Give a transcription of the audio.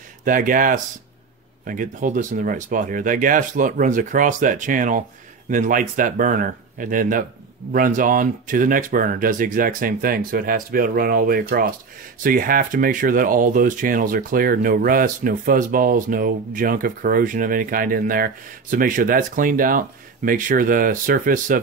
That gas, if I can hold this in the right spot here, that gas runs across that channel and then lights that burner, and then that runs on to the next burner, does the exact same thing. So it has to be able to run all the way across. So you have to make sure that all those channels are clear, no rust, no fuzzballs, no junk of corrosion of any kind in there. So make sure that's cleaned out. Make sure the surface of